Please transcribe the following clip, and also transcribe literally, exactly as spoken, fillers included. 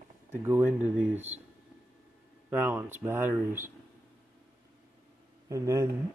To go into these Valence batteries. And then